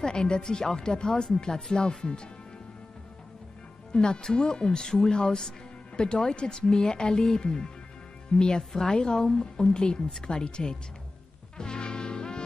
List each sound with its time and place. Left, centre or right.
0.0 s a woman's voice: centre
3.9 s a woman's voice: centre
11.5 s music: left